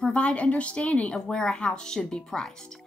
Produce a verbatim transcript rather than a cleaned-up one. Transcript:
Provide understanding of where a house should be priced.